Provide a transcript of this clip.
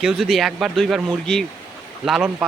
কেউ যদি একবার দুইবার মুরগি লালন।